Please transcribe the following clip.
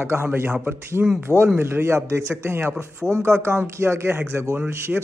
का हमें यहाँ पर थीम वॉल मिल रही है। आप देख सकते हैं यहाँ पर फोम का काम किया गया, हेक्सागोनल शेप।